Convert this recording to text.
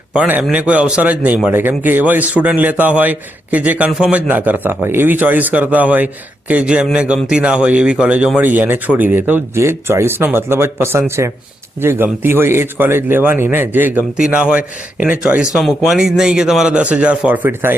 પણ એમને કોઈ અવસર જ નહીં મળે, કેમ કે એવા સ્ટુડન્ટ લેતા હોય કે જે કન્ફર્મ જ ના કરતા હોય, એવી ચોઈસ કરતા હોય કે જે એમને ગમતી ના હોય એવી કોલેજો મળી જાય અને છોડી દે. તો જે ચોઈસનો મતલબ જ પસંદ છે. જે ગમતી હોય એ જ કોલેજ લેવાની ને, જે ગમતી ના હોય એને ચોઈસમાં મૂકવાની જ નહીં કે તમારા 10,000 ફોરફિટ થાય.